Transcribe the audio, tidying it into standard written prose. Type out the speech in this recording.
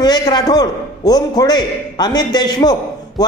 Vivek Rathod, Om Khode, Amit Deshmukh.